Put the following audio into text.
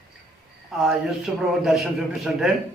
ఆ యేసు ప్రభు దర్శనం చూపిస్తుంటే.